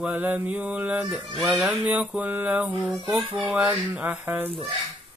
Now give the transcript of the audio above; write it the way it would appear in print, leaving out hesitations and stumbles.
ولم يولد ولم يكن له كفوا أحد.